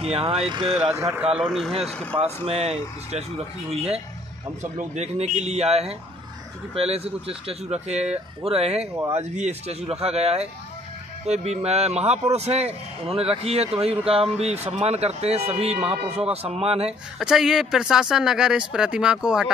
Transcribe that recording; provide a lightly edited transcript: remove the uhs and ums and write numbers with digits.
यहाँ एक राजघाट कॉलोनी है, उसके पास में स्टैचू रखी हुई है। हम सब लोग देखने के लिए आए हैं क्योंकि पहले से कुछ स्टैचू रखे हो रहे हैं और आज भी ये स्टैचू रखा गया है। तो ये भी महापुरुष हैं, उन्होंने रखी है, तो वही उनका हम भी सम्मान करते हैं। सभी महापुरुषों का सम्मान है। अच्छा, ये प्रशासन अगर इस प्रतिमा को हटा।